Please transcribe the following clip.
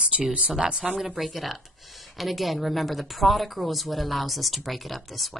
2. So that's how I'm going to break it up. And again, remember the product rule is what allows us to break it up this way.